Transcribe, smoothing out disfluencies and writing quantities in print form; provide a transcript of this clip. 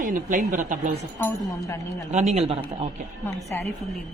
ಏನು ಪ್ಲೈನ್ ಬರುತ್ತಾ ಬ್ಲೌಸ್? ಹೌದು ಮ್ಯಾಮ್, ರನ್ನಿಂಗ್ ಅಲ್ಲಿ. ರನ್ನಿಂಗ್ ಅಲ್ಲಿ ಬರುತ್ತೆ, okay. Ma'am, sari full.